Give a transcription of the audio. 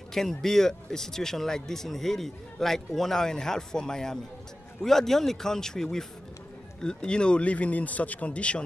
Can be a situation like this in Haiti, like 1 hour and a half from Miami. We are the only country with living in such condition.